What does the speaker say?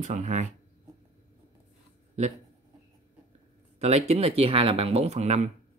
Phần 2 lít. Ta lấy 9 là chia 2 là bằng 4 phần 5.